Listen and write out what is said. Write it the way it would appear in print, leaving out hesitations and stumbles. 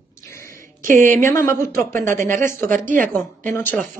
Che mia mamma purtroppo è andata in arresto cardiaco e non ce l'ha fatta.